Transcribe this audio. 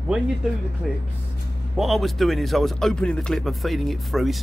When you do the clips, what I was doing is I was opening the clip and feeding it through. It's